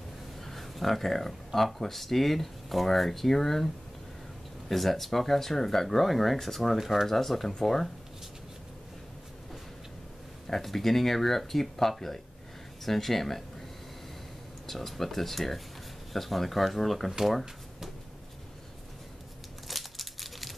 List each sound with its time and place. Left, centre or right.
0.4 s speech: centre
6.8 s speech: centre
7.1 s speech: centre
10.4 s speech: centre
14.7 s speech: centre
17.2 s a sound: centre
19.7 s a sound: centre